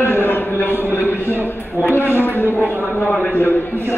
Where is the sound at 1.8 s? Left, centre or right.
Left.